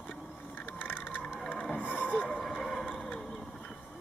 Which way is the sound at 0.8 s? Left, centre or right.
Left.